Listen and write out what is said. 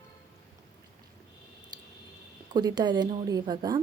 ಕುದೀತಾ ಇದೆ ನೋಡಿ ಇವಾಗ.